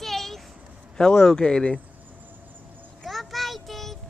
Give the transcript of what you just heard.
Dave. Hello, Katie. Goodbye, Dave.